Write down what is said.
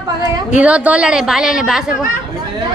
Y $2 valen el base, pues.